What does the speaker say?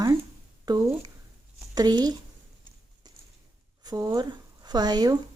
1 2 3 4 5.